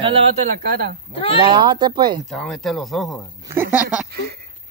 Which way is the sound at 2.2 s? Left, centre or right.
Centre.